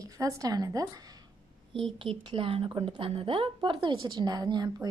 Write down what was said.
ബ്രേക്ക്ഫാസ്റ്റാണിത്. ഈ കിറ്റിലാണ് കൊണ്ടു തന്നത്. പുറത്ത് വെച്ചിട്ടുണ്ടായിരുന്നു, ഞാൻ പോയി.